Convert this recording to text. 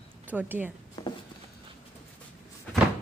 坐垫。